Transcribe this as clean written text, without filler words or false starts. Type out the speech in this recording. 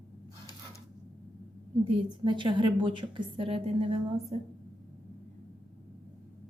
Дивіться, наче грибочок із середини вилазить.